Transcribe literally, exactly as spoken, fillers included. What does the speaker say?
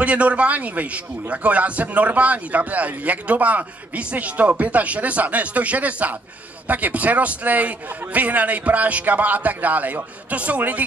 Úplně normální vejšku, jako já jsem normální, tam, jak kdo má víc než sto šedesát pět, ne sto šedesát, tak je přerostlej, vyhnanej práškama a tak dále, jo. To jsou lidi,